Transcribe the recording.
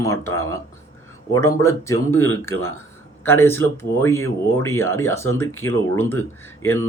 மாட்டாராம். உடம்புல தெம்பு இருக்குதான். கடைசியில் போய் ஓடி ஆடி அசந்து கீழே விழுந்து என்ன.